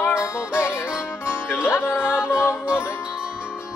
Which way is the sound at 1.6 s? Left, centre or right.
Left.